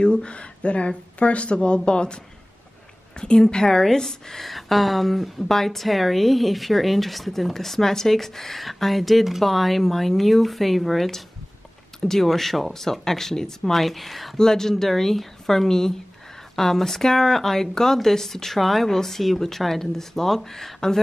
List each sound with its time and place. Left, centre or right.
0.0 s speech: left
3.2 s speech: centre